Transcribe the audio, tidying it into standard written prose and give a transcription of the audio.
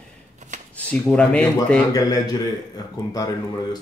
Sicuramente anche a leggere, a contare il numero di